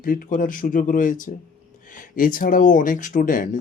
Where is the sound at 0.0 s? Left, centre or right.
Left.